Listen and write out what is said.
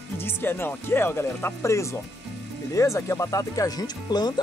E diz que é. Não, aqui é, ó, galera, tá preso, ó. Beleza? Aqui é a batata que a gente planta.